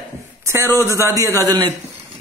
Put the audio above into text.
6 रोज जचा दिया काजल ने।